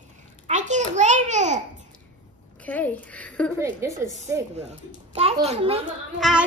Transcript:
I can wear it. Okay. This is sick, bro. Guys, come here.